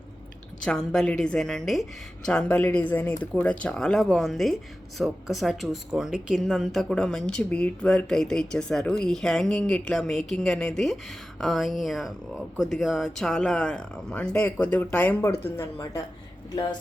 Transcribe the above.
Chandbali design అండి. Chandbali design ఇది కూడా చాలా బాగుంది. సో ఒక్కసారి చూసుకోండి. కిందంతా కూడా మంచి బీట్ వర్క్ అయితే ఇచ్చేసారు. ఈ హ్యాంగింగ్ ఇట్లా మేకింగ్ అనేది కొద్దిగా చాలా అంటే కొద్దిగా టైం పడుతుంది అనమాట. ఇట్లా.